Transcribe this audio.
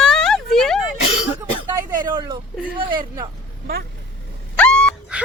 മുട്ടായി തരുള്ളൂ. വരുന്നോ?